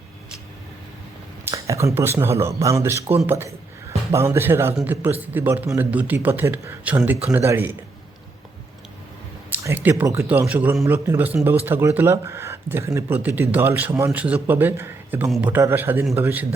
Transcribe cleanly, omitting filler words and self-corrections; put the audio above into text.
এখন প্রশ্ন হলো, বাংলাদেশ কোন পথে? বাংলাদেশের রাজনৈতিক পরিস্থিতি বর্তমানে দুটি পথের সন্ধিক্ষণে দাঁড়িয়ে। একটি প্রকৃত অংশগ্রহণমূলক নির্বাচন ব্যবস্থা গড়ে তোলা, যেখানে প্রতিটি দল সমান সুযোগ পাবে এবং ভোটাররা স্বাধীনভাবে সিদ্ধান্ত।